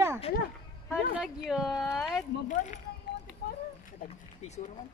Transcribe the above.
Hala, hala gyud. Mabalik na mo para. Piso naman.